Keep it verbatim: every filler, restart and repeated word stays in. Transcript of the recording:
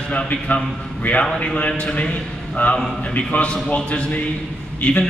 Now become reality land to me. Um, and because of Walt Disney, even